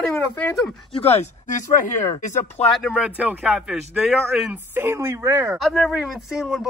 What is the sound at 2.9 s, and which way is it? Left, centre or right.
Speech, centre.